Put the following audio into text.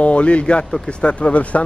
Lì il gatto che sta attraversando.